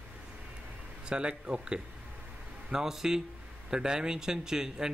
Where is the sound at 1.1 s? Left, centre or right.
Centre.